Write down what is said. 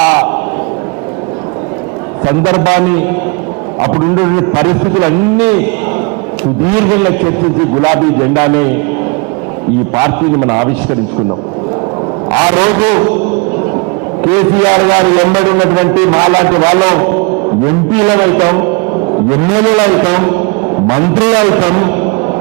సందర్భాన్ని, అప్పుడు ఉండే పరిస్థితులన్నీ సుదీర్ఘంగా చర్చించి గులాబీ జెండాని ఈ పార్టీని మనం ఆవిష్కరించుకున్నాం. ఆ రోజు కేసీఆర్ గారు వెంబడి ఉన్నటువంటి మాలాంటి వాళ్ళు ఎంపీలు అవుతాం, ఎమ్మెల్యేలు అవుతాం, మంత్రులు అవుతాం.